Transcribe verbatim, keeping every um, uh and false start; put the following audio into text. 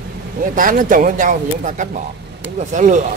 Những cái tán nó chồng lên nhau thì chúng ta cắt bỏ, chúng ta sẽ lựa.